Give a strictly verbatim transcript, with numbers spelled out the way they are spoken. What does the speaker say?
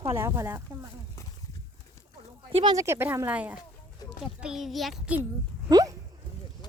พอแล้วพอแล้ว ทำไม พี่บอลจะเก็บไปทำอะไรอ่ะ จะไปเรียกกิน หึ